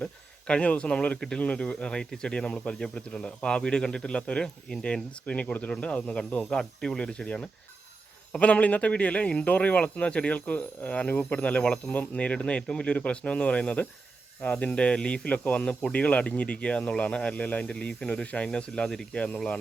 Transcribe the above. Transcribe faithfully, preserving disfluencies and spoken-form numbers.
കഴിഞ്ഞ ദിവസം നമ്മളൊരു കിടിലിനൊരു വെറൈറ്റി ചെടിയെ നമ്മൾ പരിചയപ്പെടുത്തിയിട്ടുണ്ട്. അപ്പോൾ ആ വീഡിയോ കണ്ടിട്ടില്ലാത്തവർ ഇതിന്റെ എൻഡ് സ്ക്രീനിൽ കൊടുത്തിട്ടുണ്ട്, അതൊന്ന് കണ്ടു നോക്കുക. അടിപൊളി ഒരു ചെടിയാണ്. അപ്പോൾ നമ്മൾ ഇന്നത്തെ വീഡിയോയിൽ ഇൻഡോറിൽ വളർത്തുന്ന ചെടികൾക്ക് അനുഭവപ്പെടുന്ന അല്ലെങ്കിൽ വളർത്തുമ്പം നേരിടുന്ന ഏറ്റവും വലിയൊരു പ്രശ്നമെന്ന് പറയുന്നത് അതിന്റെ ലീഫിലൊക്കെ വന്ന് പൊടികൾ അടിഞ്ഞിരിക്കുക എന്നുള്ളതാണ്, അല്ലെങ്കിൽ അതിന്റെ ലീഫിനൊരു ഷൈൻനെസ് ഇല്ലാതിരിക്കുക എന്നുള്ളതാണ്.